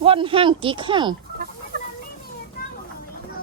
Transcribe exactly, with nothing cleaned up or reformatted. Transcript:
ว่นห้างจิกห้าง